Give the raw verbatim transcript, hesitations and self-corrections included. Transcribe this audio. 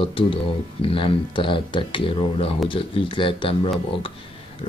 Tudok, nem tehetek ki róla, hogy az üzletem rabok.